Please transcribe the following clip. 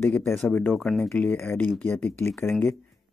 देखिए पैसा विड्रॉ करने के लिए ऐड UPI पे क्लिक करेंगे।